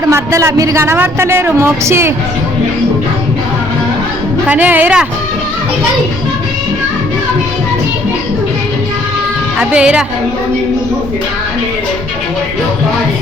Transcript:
మధ్యలో మీరు కనబడతలేరు మోక్షి. కానీ ఎయిరా అబ్బే ఎయిరా.